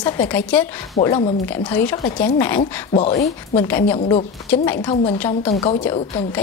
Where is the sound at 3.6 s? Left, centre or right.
Centre.